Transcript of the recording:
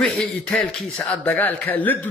Wixii itaalkiisa ah dagaalkaa la.